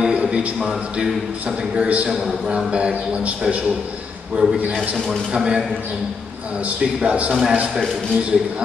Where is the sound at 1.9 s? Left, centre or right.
Right.